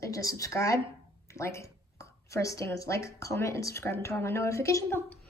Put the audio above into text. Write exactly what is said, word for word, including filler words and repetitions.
Just subscribe, like, first thing is like, comment, and subscribe, and turn on my notification bell.